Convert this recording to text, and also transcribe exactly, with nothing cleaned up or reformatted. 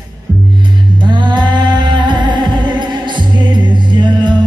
My skin is yellow.